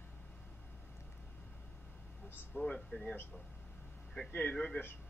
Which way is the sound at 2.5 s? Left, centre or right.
Centre.